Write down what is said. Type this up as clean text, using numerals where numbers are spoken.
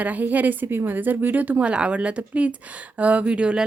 आहे ह्या रेसिपीमध्ये. जर व्हिडिओ तुम्हाला आवडला तर प्लीज व्हिडिओला.